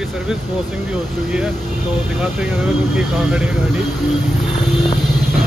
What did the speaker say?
Service washing भी हो चुकी है, तो दिखाते हैं कि कहाँ खड़ी है गाड़ी।